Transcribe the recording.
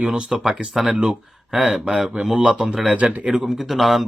ইউনূস তো পাকিস্তানের লোক, হ্যাঁ, মোল্লাতন্ত্রের এজেন্ট, এরকম কিন্তু নানান।